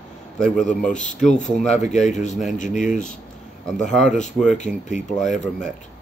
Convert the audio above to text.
They were the most skillful navigators and engineers and the hardest working people I ever met.